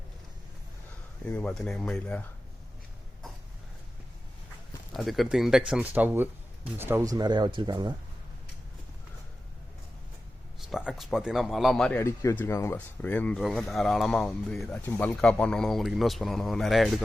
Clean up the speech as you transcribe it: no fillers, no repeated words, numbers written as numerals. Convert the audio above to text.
இது பார்த்தீங்கன்னா எம்ஐயில். அதுக்கடுத்து இண்டக்ஷன் ஸ்டவ்ஸ் நிறையா வச்சுருக்காங்க. ஸ்டாக்ஸ் பார்த்தீங்கன்னா மலை மாதிரி அடுக்கி வச்சுருக்காங்க பஸ். வேணுன்றவங்க தாராளமாக வந்து ஏதாச்சும் பல்காக பண்ணணும், உங்களுக்கு இன்வெஸ்ட் பண்ணணும், நிறையா எடுக்கணும்.